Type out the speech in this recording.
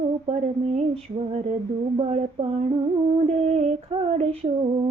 પરમેશ્વર, દુબળપણું દેખાડશો.